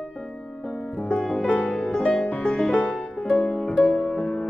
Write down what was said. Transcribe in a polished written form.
(no speech)